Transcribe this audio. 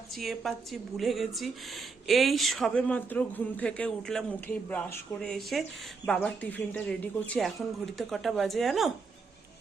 এ পাচ্ছি, ভুলে গেছি। এই সবে মাত্র ঘুম থেকে উঠলাম, উঠেই ব্রাশ করে এসে বাবার টিফিনটা রেডি করছি। এখন ঘড়িতে কটা বাজে জানো?